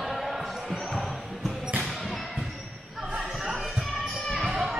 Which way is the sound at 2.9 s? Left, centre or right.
Centre.